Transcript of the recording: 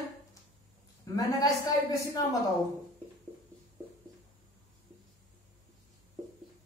मैंने कहा इसका आईयूपीएसी नाम बताओ।